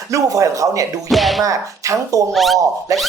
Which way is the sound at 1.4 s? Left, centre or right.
Right.